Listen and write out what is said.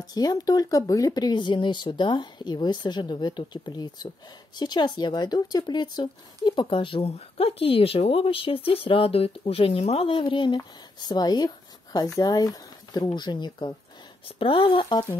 Тем только были привезены сюда и высажены в эту теплицу. Сейчас я войду в теплицу и покажу, какие же овощи здесь радуют уже немалое время своих хозяев-тружеников. Справа от